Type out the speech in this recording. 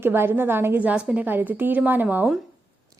വരുന്നതാണെങ്കിൽ ജാസ്മിന്റെ കാര്യത്തിൽ തീരുമാനമാവും.